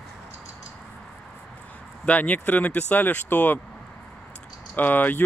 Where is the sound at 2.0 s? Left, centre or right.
Left.